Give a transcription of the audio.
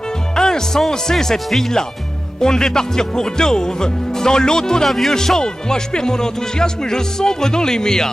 Insensée cette fille-là. On devait partir pour Dove, dans l'auto d'un vieux chauve. Moi, je perds mon enthousiasme, je sombre dans les mias.